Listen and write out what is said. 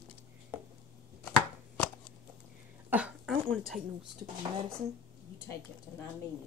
I don't want to take no stupid medicine. You take it, and I mean it.